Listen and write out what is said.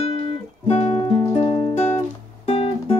(no speech)